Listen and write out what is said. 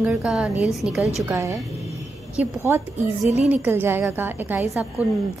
Finger का nails निकल चुका है। ये बहुत इजीली निकल जाएगा गाइस, आपको